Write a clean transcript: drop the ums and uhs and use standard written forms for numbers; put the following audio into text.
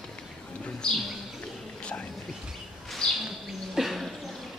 Klein.